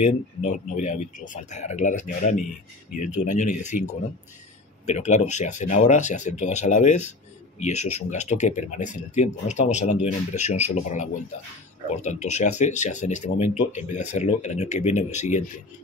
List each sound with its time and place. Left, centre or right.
0.0 s speech: left
4.8 s speech: left